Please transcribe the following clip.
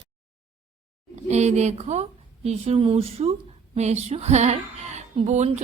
এই দেখো যিশুর মুসু মেশু আর বোন।